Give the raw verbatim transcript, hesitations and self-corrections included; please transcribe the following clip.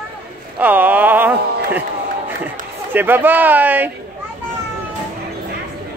Aww. Say bye-bye.